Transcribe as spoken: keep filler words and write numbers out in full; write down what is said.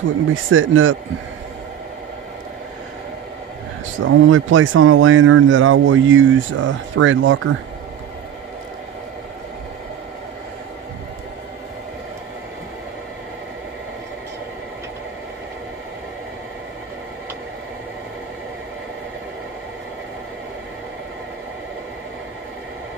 Wouldn't be setting up. It's the only place on a lantern that I will use a thread locker.